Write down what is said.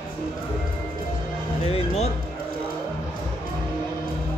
Are we more?